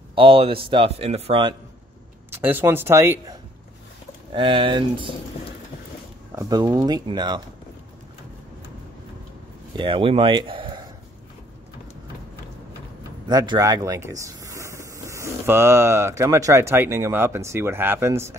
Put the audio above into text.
All of this stuff in the front. This one's tight, and I believe, no. Yeah, we might. That Draglink is fucked. I'm gonna try tightening them up and see what happens.